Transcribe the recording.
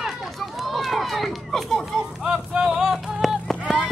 Go score, Joey! Go score, go! Up, so up!